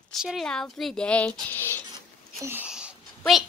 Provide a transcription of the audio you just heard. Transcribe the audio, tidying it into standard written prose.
It's a lovely day. Wait.